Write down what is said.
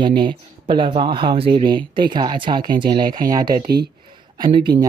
နှင့် ပလက်ဖောင်းအဟောင်းဈေးတွင် တိတ်ခါအချခံခြင်းလည်းခံရတတ်သည်။ အနုပညာ။